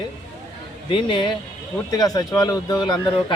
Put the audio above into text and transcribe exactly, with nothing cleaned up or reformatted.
దీన్ని పూర్తిగా సచివాలయ ఉద్యోగులు అందరూ.